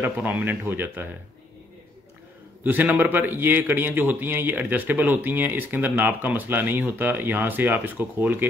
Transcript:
Prominent हो जाता है। दूसरे नंबर पर ये कड़ियाँ जो होती हैं ये एडजस्टेबल होती हैं, इसके अंदर नाप का मसला नहीं होता। यहाँ से आप इसको खोल के।